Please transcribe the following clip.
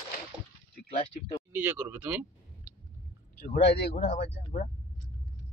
তুই ক্লাস টিপতে নিজে করবে তুমি। ঘোরা, এদিকে ঘোরা, আবার যা ঘোরা।